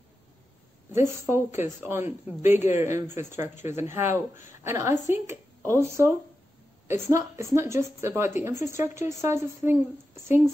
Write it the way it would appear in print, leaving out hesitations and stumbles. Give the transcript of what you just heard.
This focus on bigger infrastructures and how, and I think also it's not just about the infrastructure side of things.